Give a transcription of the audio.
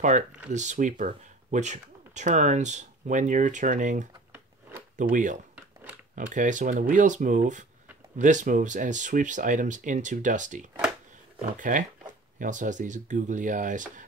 Part, the sweeper, which turns when you're turning the wheel. Okay, so when the wheels move, this moves and sweeps the items into Dusty. Okay, he also has these googly eyes.